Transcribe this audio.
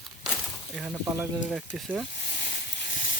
এখানে পালা করে রাখতেছে।